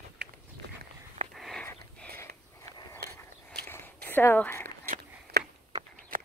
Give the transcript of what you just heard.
So.